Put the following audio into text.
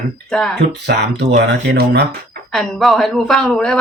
จ้า ชุดสามตัวนะเจ๊นงเนาะ อันเว้าให้ลูกฟังลูกเลย